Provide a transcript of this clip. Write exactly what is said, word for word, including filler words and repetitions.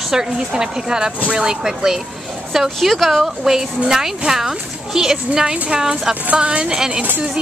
Certain he's gonna pick that up really quickly. So Hugo weighs nine pounds. He is nine pounds of fun and enthusiasm.